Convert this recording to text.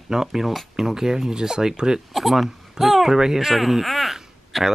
No, you don't care. You just like put it. Come on, put it right here so I can eat. All right.